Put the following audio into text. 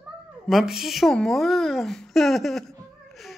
من پیش شما هم.